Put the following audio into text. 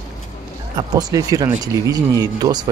А после эфира на телевидении до